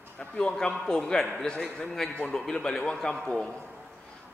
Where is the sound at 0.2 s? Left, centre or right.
Centre.